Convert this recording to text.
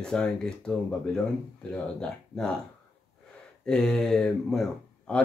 Saben que es todo un papelón, pero da, nada. Bueno.